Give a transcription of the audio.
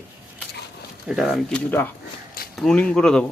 এটা আমি কিছুটা প্রুনিং করে দেবো।